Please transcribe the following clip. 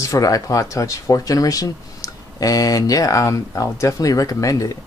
This is for the iPod Touch 4th generation, and yeah, I'll definitely recommend it.